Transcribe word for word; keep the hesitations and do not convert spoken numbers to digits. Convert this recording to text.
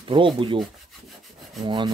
Пробую. О, ну.